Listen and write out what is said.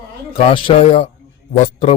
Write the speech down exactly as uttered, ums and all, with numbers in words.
കാഷായ വസ്ത്ര.